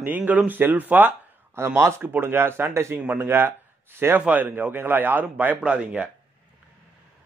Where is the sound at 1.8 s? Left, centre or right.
Right; by 6.0 s centre.